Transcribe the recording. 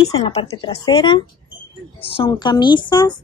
En la parte trasera son camisas.